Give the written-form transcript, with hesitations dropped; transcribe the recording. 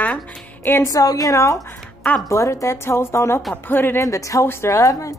And so, you know, I buttered that toast on up. I put it in the toaster oven.